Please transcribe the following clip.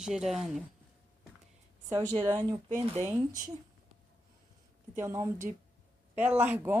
Gerânio. Esse é o gerânio pendente, que tem o nome de Pelargon.